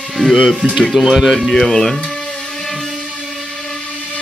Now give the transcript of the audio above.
Je, pičo, to má energie, vole.